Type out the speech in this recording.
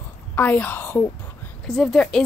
I hope. Because if there